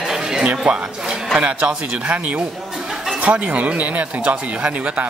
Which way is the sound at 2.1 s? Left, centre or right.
Right.